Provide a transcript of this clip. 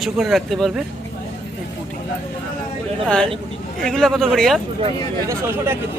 করে রাখতে পারবে এই পুঁটি। আর এগুলো কত করিয়া?